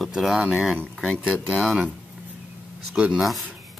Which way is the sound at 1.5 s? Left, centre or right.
Centre.